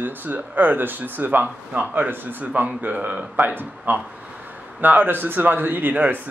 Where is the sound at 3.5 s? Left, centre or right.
Right.